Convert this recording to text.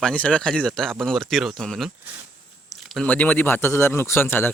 पाणी सगळं खाली जातं, आपण वरती राहतो म्हणून. पण मध्ये मध्ये भाताचं जरा नुकसान झालं.